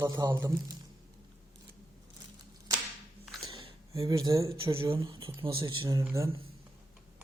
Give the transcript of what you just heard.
Aldım. Ve bir de çocuğun tutması için önünden.